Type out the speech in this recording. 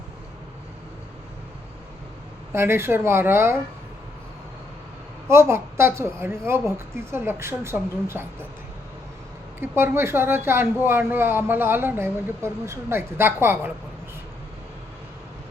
ज्ञानेश्वर महाराज अभक्ताचं आणि अभक्तीचं लक्षण समजून सांगतात की परमेश्वराचा अनुभव आम्हाला आला नाही म्हणजे परमेश्वर नाही, ते दाखवा आम्हाला परमेश्वर.